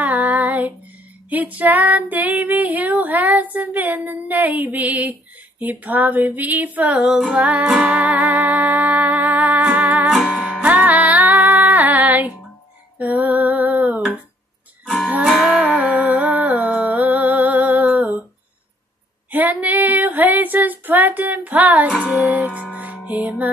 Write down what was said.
He John Davy who hasn't been in the Navy, he probably be for life. Oh, oh. Anyways, his prepped in politics, he